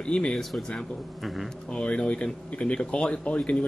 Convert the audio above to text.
Emails, for example, or you can make a call, or you can even